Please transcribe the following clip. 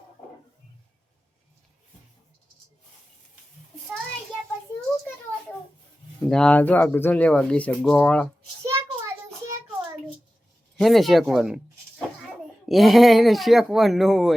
સવાઈ ગયા પછી શું કરવાનું? હા, જો આ બધું લેવા ગઈ છે ગોળ. શેકવાનું, શેકવાનું. એને શેકવાનું? આને. એને શેકવાનું ન હોય.